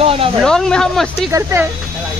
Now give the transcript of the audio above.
Vlog में हम मस्ती करते हैं।